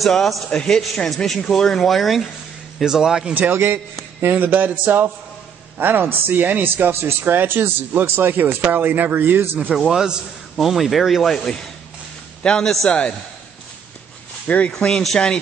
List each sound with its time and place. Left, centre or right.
0.0 s speech: centre
0.5 s a man's voice: centre
0.7 s a man's voice: centre
2.8 s a man's voice: centre
3.3 s a man's voice: right
9.8 s a man's voice: centre
11.3 s a man's voice: centre
14.8 s a man's voice: centre